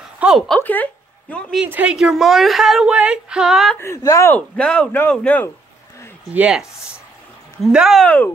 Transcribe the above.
Oh, okay. You want me to take your Mario hat away? Huh? No, no, no, no. Yes. No!